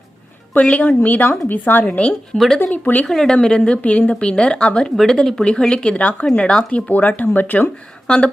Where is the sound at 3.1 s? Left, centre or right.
Centre.